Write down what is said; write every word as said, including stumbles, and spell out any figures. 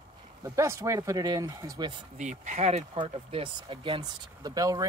The best way to put it in is with the padded part of this against the bell ring.